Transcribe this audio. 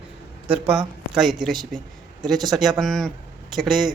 तर पहा काय येते रेसिपी. तर याच्यासाठी आपण खेकडे.